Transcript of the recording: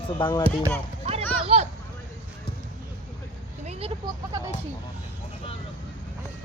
বাংলা ডিম। আরে বলো, তুমি কিন্তু একটু পোক পাকা বেশি।